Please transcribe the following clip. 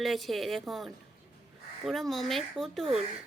দেখুন, পুরো মোমের পুতুল।